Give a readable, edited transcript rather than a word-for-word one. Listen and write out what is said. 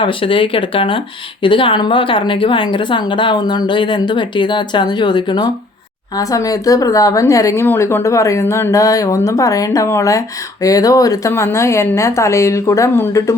അവശതയായി കിടക്കാണ്. ഇത് കാണുമ്പോൾ കരുണയ്ക്ക് ഭയങ്കര സങ്കടമാവുന്നുണ്ട്. ഇതെന്ത് പറ്റിയതാ അച്ഛാന്ന് ചോദിക്കണു. ആ സമയത്ത് പ്രതാപൻ ഞെരങ്ങി മൂളിക്കൊണ്ട് പറയുന്നുണ്ട്, ഒന്നും പറയണ്ട മോളെ, ഏതോ ഒരുത്തൻ വന്ന് എന്നെ തലയിൽ കൂടെ മുണ്ടിട്ട്.